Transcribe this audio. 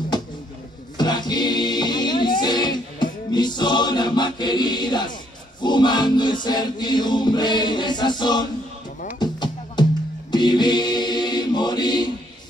Fragilicé mis zonas más queridas, fumando incertidumbre y desazón. Viví, morí.